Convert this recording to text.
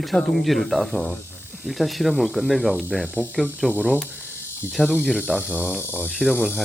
1차 둥지를 따서 1차 실험을 끝낸 가운데 본격적으로 2차 둥지를 따서 실험을 할.